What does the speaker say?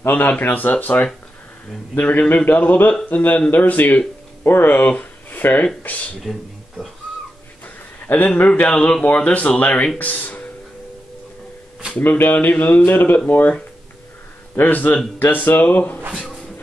I don't know how to pronounce that, sorry. Then we're going to move down a little bit, and then there's the oropharynx. You didn't need those. And then move down a little bit more, there's the larynx. Then move down even a little bit more. There's the deso.